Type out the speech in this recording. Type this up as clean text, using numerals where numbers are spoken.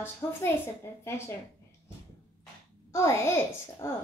Hopefully it's a professor. Oh, it is. Oh.